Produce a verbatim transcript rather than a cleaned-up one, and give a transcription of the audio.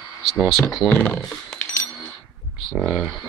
It's nice and clean. So.